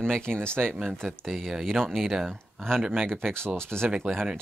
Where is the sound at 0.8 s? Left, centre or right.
Centre.